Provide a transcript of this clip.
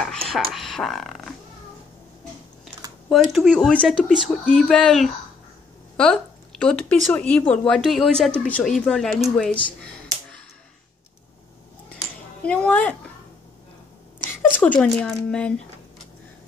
Ha ha. Why do we always have to be so evil? Huh? Don't be so evil. Why do we always have to be so evil anyways? You know what? Let's go join the army men.